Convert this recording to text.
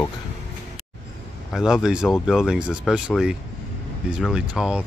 I love these old buildings, especially these really tall